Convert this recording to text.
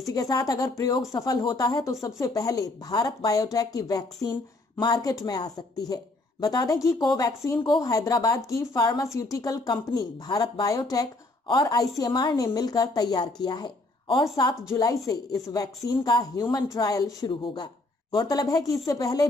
इसी के साथ अगर प्रयोग सफल होता है तो सबसे पहले भारत बायोटेक की वैक्सीन मार्केट में आ सकती है। बता दें कि कोवैक्सीन को हैदराबाद की pharmaceutical company Bharat biotech और आईसीएमआर ने मिलकर तैयार किया है और 7 जुलाई से इस वैक्सीन का ह्यूमन ट्रायल शुरू होगा। गौरतलब है कि इससे पहले